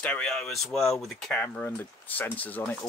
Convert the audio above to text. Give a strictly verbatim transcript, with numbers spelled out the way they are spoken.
Stereo as well, with the camera and the sensors on it.